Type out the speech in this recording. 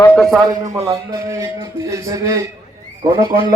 ఒక్కసారి మిమ్మల్ని అందరినీ విజ్ఞప్తి చేసేది, కొనకొండ.